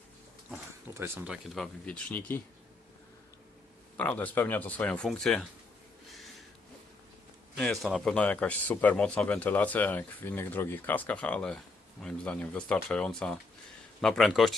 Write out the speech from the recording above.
O, tutaj są takie dwa wywietrzniki. Prawda, spełnia to swoją funkcję. Nie jest to na pewno jakaś super mocna wentylacja jak w innych drogich kaskach, ale moim zdaniem wystarczająca. Na prędkości.